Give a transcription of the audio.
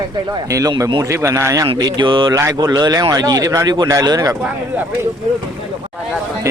นี่ลงไปหมู่ 10 กันนะ ยังติดอยู่หลายคนเลย แล้วว่า 20 30 คนได้เลยนะครับ